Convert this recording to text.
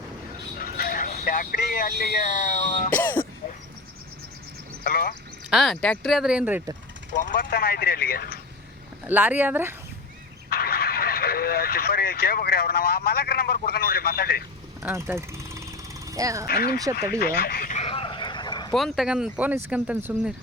ಟ್ಯಾಕ್ಟ್ರಿ ಅಲ್ಲಿಗೆ. ಹಲೋ. ಹಾಂ, ಟ್ಯಾಕ್ಟ್ರಿ ಆದ್ರೆ ಏನು ರೇಟ್? 9 ತನ ಐತ್ರಿ ಅಲ್ಲಿಗೆ. ಲಾರಿ ಆದ್ರೆ? ಟಿಪ್ಪರಿ ಕೇಳ್ಬೇಕ್ರಿ ಅವ್ರು. ನಾವು ಆ ಮಾಲಕ್ರ ನಂಬರ್ ಕೊಡ್ತೇನೆ ನೋಡ್ರಿ, ಮಾತಾಡ್ರಿ. ಹಾಂ, ತಡಿ, ಒಂದು ನಿಮಿಷ ತಡಿಯೋ. ಫೋನ್ ತಗಂಡ್ ಫೋನ್ ಇಸ್ಕೊಂತಾನೆ, ಸುಮ್ಮನೆ.